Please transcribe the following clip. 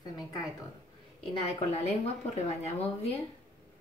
Se me cae todo. Y nada, y con la lengua pues rebañamos bien.